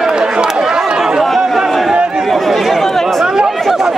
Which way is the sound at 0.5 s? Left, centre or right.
Centre.